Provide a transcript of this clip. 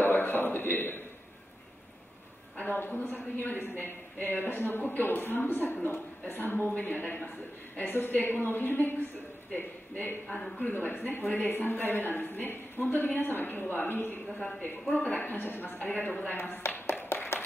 家来看我的电影。この作品はですね、私の故郷三部作の3本目にあたります。そしてこのフィルメックスで、来るのがですね、これで3回目なんですね。本当に皆様今日は見に来てくださって心から感謝します。ありがとうございます。